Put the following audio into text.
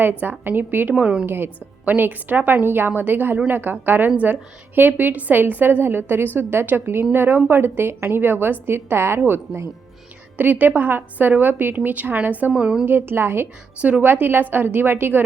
करायचा आणि पीठ मळून घ्यायचं, पण एक्स्ट्रा पाणी यामध्ये घालू नका, कारण जर हे पीठ सैलसर झालं तरीसुद्धा चकली नरम पडते आणि व्यवस्थित तयार होत नाही. तर इथे पहा, सर्व पीठ मी छान असं मळून घेतलं आहे. सुरुवातीलाच अर्धी वाटी गरम.